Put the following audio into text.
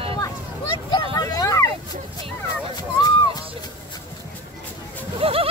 Look, there's a.